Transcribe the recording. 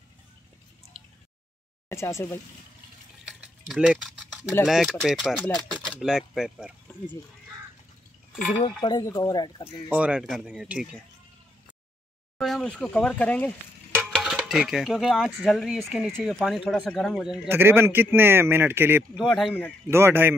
अच्छा आसिफ भाई, black pepper, black pepper, black pepper जी। ज़रूरत पड़ेगी तो और ऐड कर देंगे, और ऐड कर देंगे, ठीक है। तो हम इसको कवर करेंगे, ठीक है, क्योंकि आंच जल रही है इसके नीचे, ये पानी थोड़ा सा गर्म हो जाएगा। तकरीबन कितने मिनट के लिए? 2-2.5 मिनट। 2-2.5।